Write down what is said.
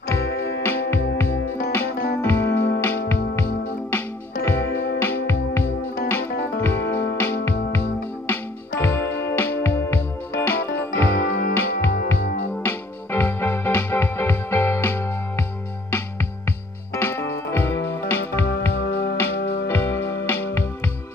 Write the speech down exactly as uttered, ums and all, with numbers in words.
(no speech)